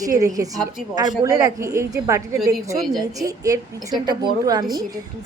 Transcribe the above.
রেখেছি। আর বলে রাখি, এই যে বাটিটা দেখছো নিয়েছি, এর পিছনটা কিন্তু আমি।